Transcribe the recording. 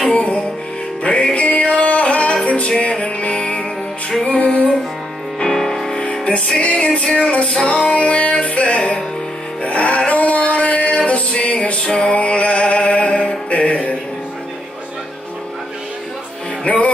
Breaking your heart for telling me the truth. Been singing till my song went flat. I don't wanna ever sing a song like that. No.